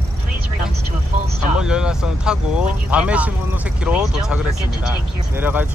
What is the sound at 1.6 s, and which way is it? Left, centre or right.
Speech, centre.